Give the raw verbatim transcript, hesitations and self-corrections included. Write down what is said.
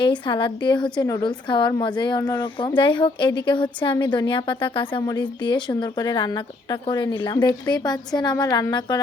এই সালাদ দিয়ে হচ্ছে নুডলস খাওয়ার মজাই অন্যরকম। যাই হোক, এদিকে হচ্ছে আমি ধনিয়া পাতা, কাঁচামরিচ দিয়ে সুন্দর করে রান্নাটা করে নিলাম। দেখতেই পাচ্ছেন আমার রান্না করা।